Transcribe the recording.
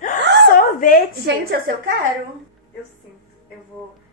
Sorvete! Gente, eu sei, eu quero. Eu sinto. Eu vou.